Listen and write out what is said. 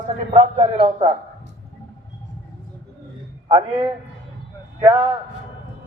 प्राप्त झालेला होता आणि त्या.